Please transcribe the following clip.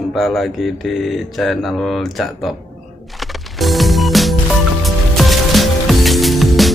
Jumpa lagi di channel Cak Top.